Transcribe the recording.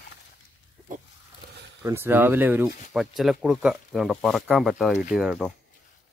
Friends, രാവിലെ ഒരു പച്ചിലക്കുടുക്ക ഇതുണ്ടോ, പറക്കാൻ പറ്റാതെ കിട്ടിയതാണ് കേട്ടോ.